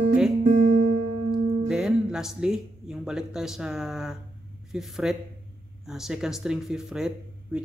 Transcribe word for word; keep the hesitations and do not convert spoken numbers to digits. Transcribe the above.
Okay? Then, lastly, yung balik tayo sa fifth fret, uh, second string fifth fret, which